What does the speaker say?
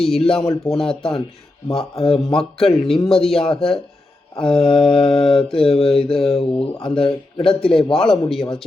இல்லாமல் போனால்தான் மக்கள் நிம்மதியாக இது அந்த இடத்திலே வாழ முடியும்.